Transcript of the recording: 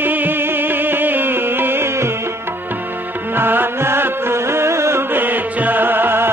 نانک وچار۔